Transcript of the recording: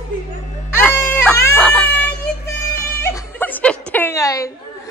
Cheating guys.